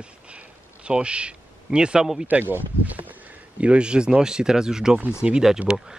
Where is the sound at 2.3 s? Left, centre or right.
Right.